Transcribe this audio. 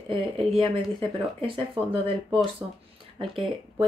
El guía me dice, pero ese fondo del pozo al que